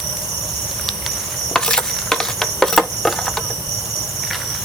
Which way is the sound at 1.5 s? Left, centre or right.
Centre.